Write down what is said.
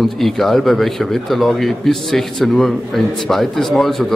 Und egal bei welcher Wetterlage, bis 16 Uhr ein zweites Mal, sodass